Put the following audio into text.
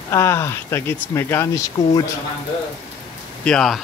Ah, da geht's mir gar nicht gut. Ja.